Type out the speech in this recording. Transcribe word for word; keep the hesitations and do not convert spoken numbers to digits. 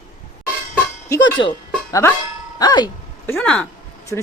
কি করছো বাবা? এই শোনা। শোনো।